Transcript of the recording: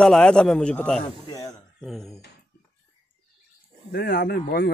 साल आया था मैं, मुझे पता है। आपने।